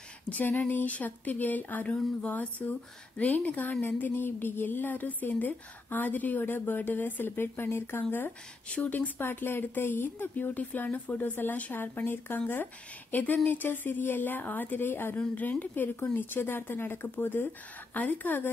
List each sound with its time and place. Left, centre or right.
0.3 s a woman's voice: left
8.6 s a woman's voice: left